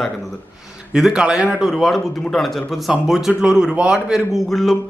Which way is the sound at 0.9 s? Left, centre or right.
Centre.